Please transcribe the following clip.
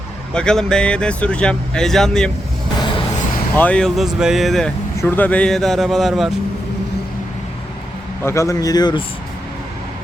Bakalım BYD süreceğim. Heyecanlıyım. Ay Yıldız BYD. Şurada BYD arabalar var. Bakalım geliyoruz.